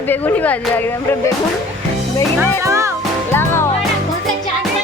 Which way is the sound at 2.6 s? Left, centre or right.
Centre.